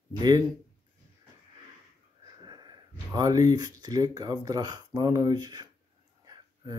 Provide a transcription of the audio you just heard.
Мен Алиев Тилек Абдрахманович.